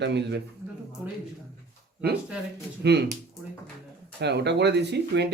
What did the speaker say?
মিলবে। ওটা তো করেই দিলাম। লাস্টে আরেকটু ছিল। করেই তো দিলাম। হ্যাঁ, ওটা করে দিয়েছি। 20।